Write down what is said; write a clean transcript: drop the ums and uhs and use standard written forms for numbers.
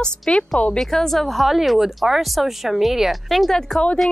Most people, because of Hollywood or social media, think that coding